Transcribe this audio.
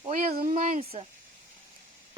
O yazının aynısı.